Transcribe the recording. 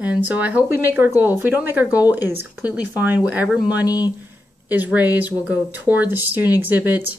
And so I hope we make our goal. If we don't make our goal, it is completely fine. Whatever money is raised will go toward the student exhibit.